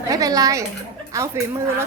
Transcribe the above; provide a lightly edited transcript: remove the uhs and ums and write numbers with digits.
ไม่เป็นไร เอาฝีมือร